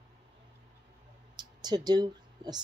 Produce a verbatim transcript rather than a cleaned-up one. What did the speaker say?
To do a